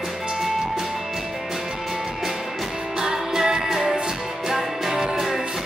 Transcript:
Unnerved, unnerved.